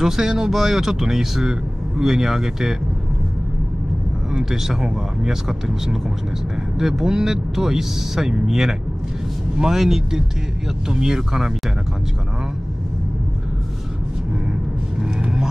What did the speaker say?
女性の場合はちょっとね、椅子上に上げて運転した方が見やすかったりもするのかもしれないですね。で、ボンネットは一切見えない。前に出てやっと見えるかなみたいな感じかな。うん。